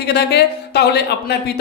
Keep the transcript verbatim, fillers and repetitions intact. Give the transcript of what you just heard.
থেকে থাকে, তাহলে আপনার পিতা।